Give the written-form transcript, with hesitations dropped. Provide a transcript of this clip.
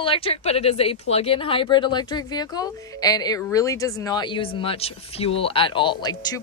Electric, but it is a plug-in hybrid electric vehicle, and it really does not use much fuel at all. Like 2.